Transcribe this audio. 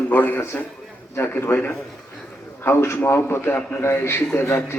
ভরে গেছে। জাকির ভাইরা, হাউস মহব্বতে আপনারা এই শীতের রাত্রি।